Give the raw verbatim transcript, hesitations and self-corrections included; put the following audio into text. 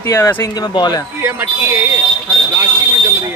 है वैसे इनके में बॉल है। ये मटकी है, ये प्लास्टिक में जम रही है।